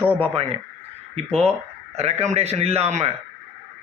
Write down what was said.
Show பார்ப்பாங்க. இப்போது recommendation இல்லாமல்.